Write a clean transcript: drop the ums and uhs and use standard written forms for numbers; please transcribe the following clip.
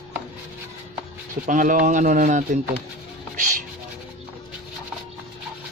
So pangalawang ano na natin to.